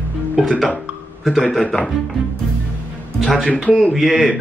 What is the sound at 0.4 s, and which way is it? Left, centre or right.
Speech, centre.